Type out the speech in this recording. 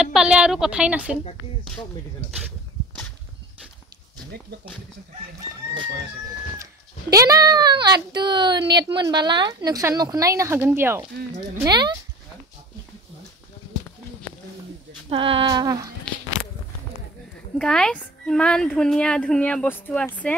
পালে আৰু কথাই নাছিল। দেনাं आदु नेट मोनबाला नोंस्रा न'खौ नायनो हागोन बेयाव ने। গাইস, ইমান ধুনীয়া ধুনীয়া বস্তু আছে।